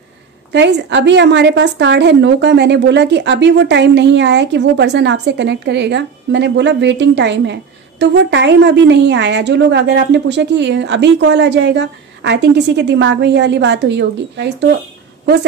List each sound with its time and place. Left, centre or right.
0.5 s a woman's voice: right